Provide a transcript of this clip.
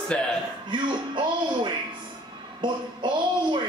That? You always, but always.